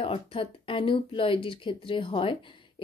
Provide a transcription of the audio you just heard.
অর্থাৎ অ্যানিউপ্লয়েডির ক্ষেত্রে হয়।